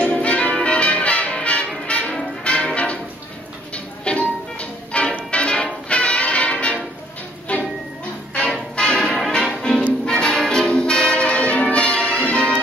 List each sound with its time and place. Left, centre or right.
0.0 s change ringing: left
0.7 s music: left
8.7 s music: centre